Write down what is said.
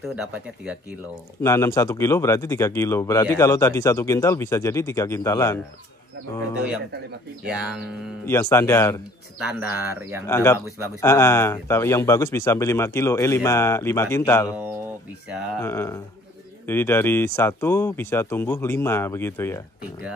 Itu dapatnya 3 kilo. Nanam 1 kilo berarti 3 kilo. Berarti kalau tadi 1 kintal bisa jadi 3 kintalan. Iya. Oh. Itu yang standar. Yang standar, yang anggap bagus-bagus. Gitu. Yang bagus bisa sampai 5 kilo, 5 kintal. Kilo bisa. Jadi dari 1 bisa tumbuh 5 begitu ya. 3.